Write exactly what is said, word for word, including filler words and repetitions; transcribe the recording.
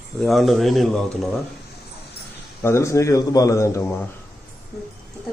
అది ఆడ వేడి నీళ్ళు తాగుతున్నావా? నాకు తెలిసి నీకు హెల్త్ బాగాలేదంటమ్మా.